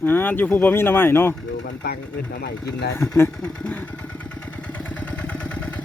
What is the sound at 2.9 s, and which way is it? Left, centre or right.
Speech, left.